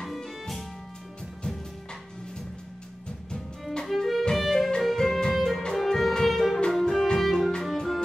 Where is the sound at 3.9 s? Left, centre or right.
Centre.